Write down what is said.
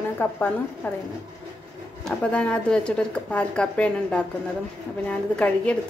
കപ്പ എന്ന് പറയുന്നത്. അപ്പോൾ ഞാൻ അത് വെച്ചിട്ടൊരു പാൽക്കപ്പയാണ് ഉണ്ടാക്കുന്നതും. അപ്പോൾ ഞാനിത് കഴുകിയെടുത്ത്.